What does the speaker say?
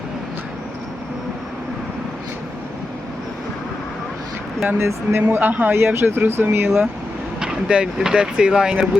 Я не ага, я вже зрозуміла, де цей лайнер буде.